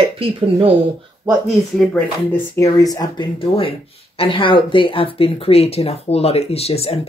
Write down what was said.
Let people know what these Libran and this Aries have been doing and how they have been creating a whole lot of issues and